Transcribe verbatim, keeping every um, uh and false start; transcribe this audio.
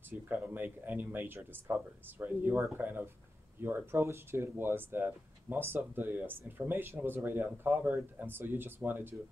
to kind of make any major discoveries, right? Mm-hmm. Your kind of, your approach to it was that most of the information was already uncovered, and so you just wanted to